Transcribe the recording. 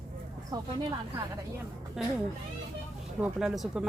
เข้าไปในร้านค้าก็ได้เยี่ยม เออรวมไปแล้วซูเปอร์